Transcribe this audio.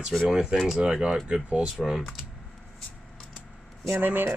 Were the only things that I got good pulls from. Yeah, they made it.